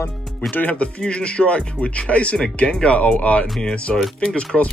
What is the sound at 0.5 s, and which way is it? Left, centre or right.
Speech, left.